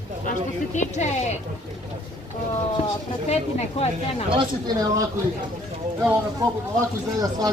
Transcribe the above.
A što se tiče pracetine, koja je cena? Pracetine ovako izgleda. Evo ovako izgleda sva.